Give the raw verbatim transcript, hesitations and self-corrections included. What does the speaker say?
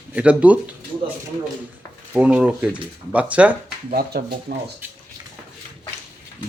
এটা দুধ? দুধ আছে পনেরো কেজি। পনেরো কেজি। বাচ্চা? বাচ্চা বকনা আছে।